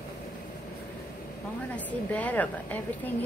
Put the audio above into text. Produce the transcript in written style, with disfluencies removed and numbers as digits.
I want to see better, but everything